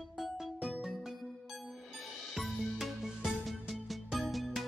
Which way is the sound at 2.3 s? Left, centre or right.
Centre.